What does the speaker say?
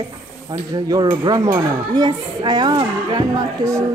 And you're a grandma now. Yes, I am grandma to.